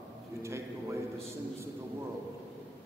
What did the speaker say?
you take away the sins of the world.